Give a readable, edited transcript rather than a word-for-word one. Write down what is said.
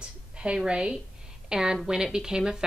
Pay rate and when it became effective.